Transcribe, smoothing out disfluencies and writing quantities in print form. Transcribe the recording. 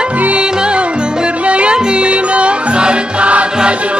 لاقينا ونور ليالينا. صارت مع.